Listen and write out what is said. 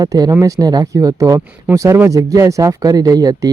સાથે રમેશને રાખ્યો હતો. હું સર્વ જગ્યાએ સાફ કરી રહી હતી.